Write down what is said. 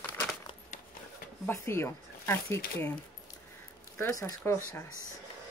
Vacío. Así que todas esas cosas.